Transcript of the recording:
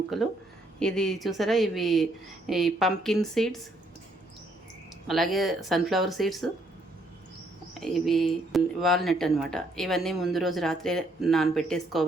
ముక్కలు. ఇది చూసారా, ఇవి ఈ పంప్కిన్ సీడ్స్, అలాగే సన్ఫ్లవర్ సీడ్స్, ఇవి వాల్నట్ అనమాట. ఇవన్నీ ముందు రోజు రాత్రే నానబెట్టేసుకోవాలి.